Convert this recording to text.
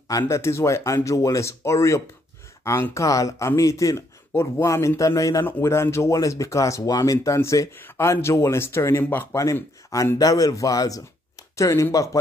And that is why Andrew Holness hurry up and call a meeting. But Warmington not in with Andrew Holness, because Warmington say Andrew Holness turn him back on him and Daryl Valls turn him back on.